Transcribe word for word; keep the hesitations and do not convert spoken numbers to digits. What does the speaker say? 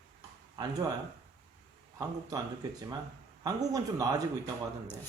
안 좋아요. 한국도 안 좋겠지만 한국은 좀 나아지고 있다고 하던데.